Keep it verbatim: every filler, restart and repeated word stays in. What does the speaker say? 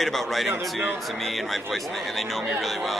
About writing to, to me and my voice, and they, and they know me really well.